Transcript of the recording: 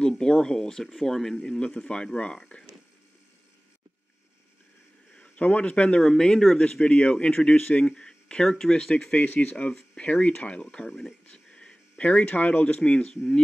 Little boreholes that form in lithified rock. So I want to spend the remainder of this video introducing characteristic facies of peritidal carbonates. Peritidal just means